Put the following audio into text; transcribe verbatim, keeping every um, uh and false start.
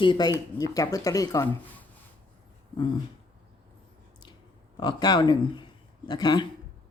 ไปหยิบจับลอตเตอรี่ก่อน อืม ออกเก้าหนึ่งนะคะ